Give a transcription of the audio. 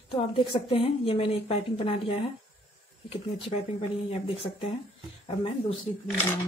तो आप देख सकते हैं ये मैंने एक पाइपिंग बना लिया है, ये कितनी अच्छी पाइपिंग बनी है ये आप देख सकते हैं। अब मैं दूसरी बनाऊंगी।